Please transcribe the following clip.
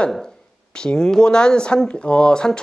빈곤한 산촌.